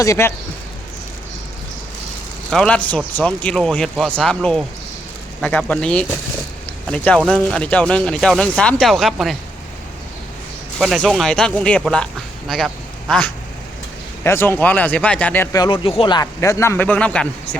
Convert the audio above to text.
สิแพ็ค เกาลัดสด 2 กิโล เห็ดเผาะ 3 โลนะครับ วันนี้ อันนี้เจ้าหนึ่ง อันนี้เจ้าหนึ่ง อันนี้เจ้าหนึ่ง สามเจ้าครับ วันนี้ เพิ่นได้ส่งให้ทางกรุงเทพฯ พุ้นละนะครับ อ่ะ เดี๋ยวส่งของแล้วสิพาอาจารย์แอดไปเอารถอยู่โคราช เดี๋ยวนำไปเบิ่งนำกัน สิ